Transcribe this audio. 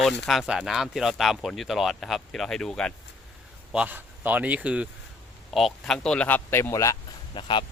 ต้นข้างสระน้ำที่เราตามผลอยู่ตลอดนะครับ ที่เราให้ดูกัน ว่าตอนนี้คือ ออกทั้งต้นแล้วครับ เต็มหมดแล้วนะครับ